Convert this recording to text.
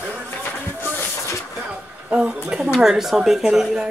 Oh, my heart is so big headed, you guys.